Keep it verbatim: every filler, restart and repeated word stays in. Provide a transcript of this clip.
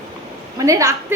মানে রাখতে।